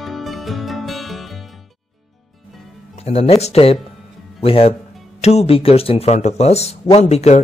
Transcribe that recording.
In the next step, we have two beakers in front of us. One beaker